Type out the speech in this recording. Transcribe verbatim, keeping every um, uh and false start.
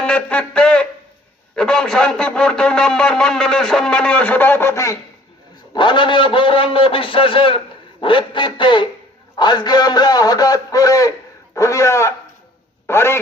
নেতৃত্বে এবং শান্তিপুর দুই নম্বর মন্ডলের সম্মানীয় সভাপতি মাননীয় গৌরাঙ্গ বিশ্বাসের নেতৃত্বে আজকে আমরা হঠাৎ করে ফুলিয়া ফাঁড়ি।